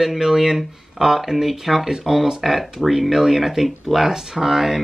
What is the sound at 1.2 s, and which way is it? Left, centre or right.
Speech, centre.